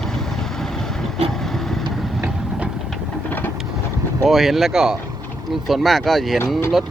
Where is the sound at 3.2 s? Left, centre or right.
Left.